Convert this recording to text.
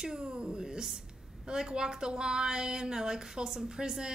Choose. I like Walk the Line. I like Folsom Prison.